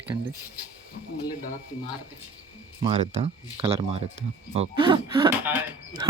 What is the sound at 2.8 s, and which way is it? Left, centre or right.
Speech, centre.